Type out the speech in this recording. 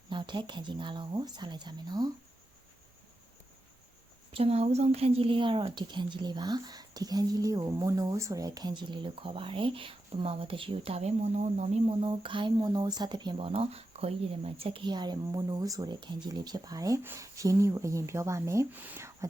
နောက်ထပ်ခန်းကြီး၅လုံးကိုစလိုက်ကြမယ်နော်ပထမဦးဆုံးခန်းကြီးလေးကတော့ဒီခန်းကြီးလေးပါ။ဒီခန်းကြီးလေးကို mono ဆိုတဲ့ခန်းကြီးလေးလို့ခေါ်ပါတယ်။ပမာဝတရှိတာပဲ mono နော်မီ mono ခိုင် mono စသဖြင့်ပေါ့နော်။ခေါ်ကြီးတွေမှာချက်ခဲ့ရတဲ့ mono ဆိုတဲ့ခန်းကြီးလေးဖြစ်ပါတယ်။ရင်းနည်းကိုအရင်ပြောပါမယ်။